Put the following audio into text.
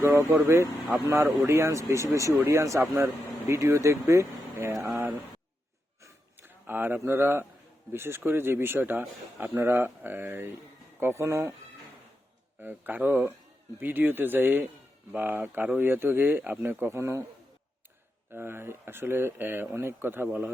Grow করবে, আপনার audience বেশি বেশি অডিয়েন্স আপনার ভিডিও দেখবে। আর আর আপনারা বিশেষ করে যে বিষয়টা, আপনারা কখনো কারো ভিডিওতে যাইয়ে বা কারো ইয়েতে গিয়ে আপনি কখনো আসলে অনেক কথা বলা।